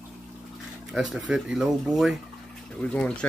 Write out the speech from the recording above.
That's the 50 low boy that we're going to check.